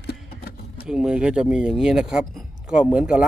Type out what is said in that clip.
เครื่องมือก็จะมีอย่างนี้นะครับ ก็เหมือนกับ